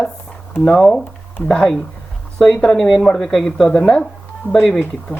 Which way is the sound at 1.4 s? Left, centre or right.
Centre.